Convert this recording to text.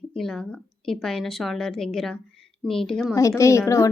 ఇలాగా ఈ పైన షోల్డర్ దగ్గర నీట్గా మొత్తం. అయితే ఇక్కడ.